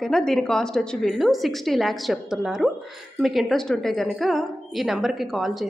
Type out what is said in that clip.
ఓకేనా? దీని కాస్ట్ వచ్చి వీళ్ళు 60 lakhs చెప్తున్నారు. మీకు ఇంట్రెస్ట్ ఉంటే కనుక ఈ నెంబర్కి కాల్ చేసి.